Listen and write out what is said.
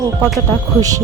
ও কতটা খুশি।